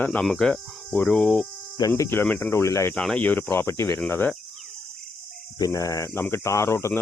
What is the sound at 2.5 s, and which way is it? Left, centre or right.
Speech, left.